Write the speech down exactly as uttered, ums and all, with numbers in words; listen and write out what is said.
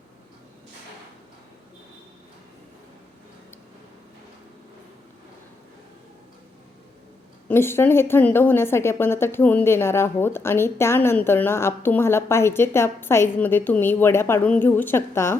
मिश्रण हे थंड होण्यासाठी आपण आता ठेवून देणार आहोत आणि त्यानंतर ना आप तुम्हाला पाहिजे त्या साईजमध्ये तुम्ही वड्या पाडून घेऊ शकता.